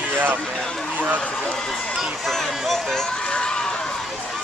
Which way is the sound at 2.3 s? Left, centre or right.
Centre.